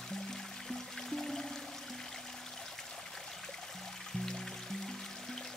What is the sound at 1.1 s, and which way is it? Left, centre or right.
Music, centre.